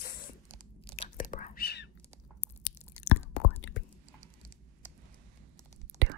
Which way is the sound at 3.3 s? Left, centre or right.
Left.